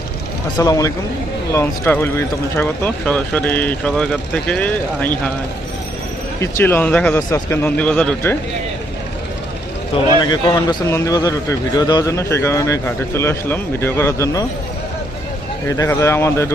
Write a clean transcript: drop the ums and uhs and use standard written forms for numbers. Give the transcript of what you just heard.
আসসালামু আলাইকুম, launch travel বিডিতে আপনার স্বাগত। সরাসরি সদরঘাট থেকে I high পিচ্ছি launch দেখা যাচ্ছে আজকে নন্দীবাজার রুটে। তো অনেকে কমেন্ট করছেন নন্দীবাজার রুটে ভিডিও দেওয়ার জন্য, সেই কারণে ঘাটে চলে আসলাম ভিডিও করার জন্য। এই দেখা যায় আমাদের।